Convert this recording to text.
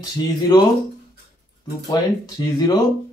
30, 2.30।